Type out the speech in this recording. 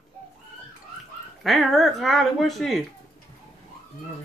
I ain't heard Kylie. Where's she?